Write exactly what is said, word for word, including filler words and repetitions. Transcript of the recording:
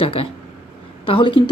টাকায়। তাহলে কিন্তু।